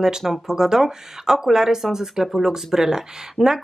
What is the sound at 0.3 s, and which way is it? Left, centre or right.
A woman's voice, centre.